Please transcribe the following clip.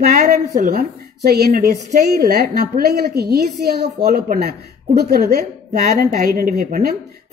Parent சொல்லுவேன். So என்னுடைய ஸ்டைலில் நான் பிள்ளைங்களுக்கு ஈஸியாக ஃபாலோ பண்ண கொடுக்கறது பேரண்ட் ஐடென்டிஃபை பண்ணு.